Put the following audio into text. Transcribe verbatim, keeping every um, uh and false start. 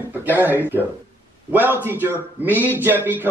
But go ahead, go. Well, teacher, me, Jeffy,